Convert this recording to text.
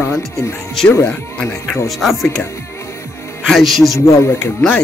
Brand in Nigeria and across Africa, and she's well recognized.